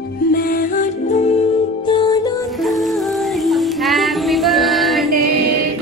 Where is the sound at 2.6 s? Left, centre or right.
Centre.